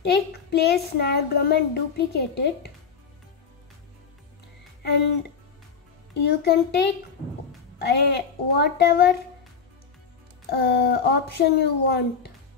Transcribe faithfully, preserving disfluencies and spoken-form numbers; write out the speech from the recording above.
Take play snare drum and duplicate it, and you can take a whatever uh, option you want.